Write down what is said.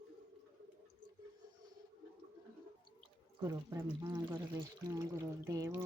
గురు బ్రహ్మ గురు Vishnu గురుర్దేవో.